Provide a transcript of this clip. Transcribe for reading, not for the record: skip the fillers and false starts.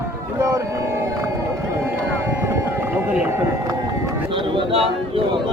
सर्वदा.